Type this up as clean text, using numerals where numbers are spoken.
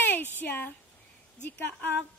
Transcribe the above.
Indonesia, jika aku